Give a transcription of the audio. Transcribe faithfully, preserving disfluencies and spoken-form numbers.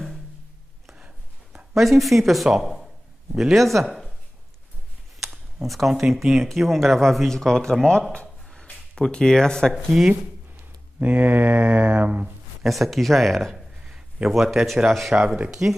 Mas enfim, pessoal, beleza? Vamos ficar um tempinho aqui, vamos gravar vídeo com a outra moto, porque essa aqui, é... essa aqui já era. Eu vou até tirar a chave daqui.